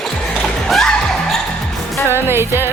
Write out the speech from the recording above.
저희는 이제.